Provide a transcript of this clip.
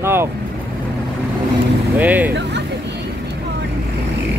Nok. Weh.